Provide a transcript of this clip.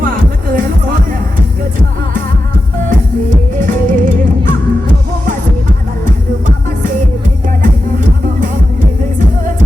หวานเหลือเกินนะลูกสาวเนี่ย ก็ชาเปิดดี พวกว่าสีมาตลาดหรือว่ามาชีวิตก็ได้มาหามาหอมาเห็นซื้อ